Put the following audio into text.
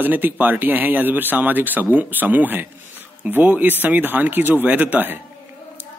राजनीतिक पार्टियां हैं या फिर सामाजिक समूह हैं, वो इस संविधान की जो वैधता है।